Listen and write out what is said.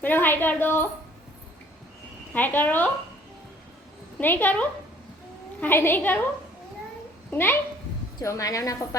માનવ, હાય કર દો. હાય કરો. નહીં કરું? હાય નહીં કરું? નહીં. જો, માનવના પપ્પા.